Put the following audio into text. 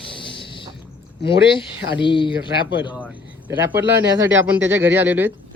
मोरे आणि रॅपर. रॅपरला नेण्यासाठी आपण त्याच्या घरी आलेलो आहेत.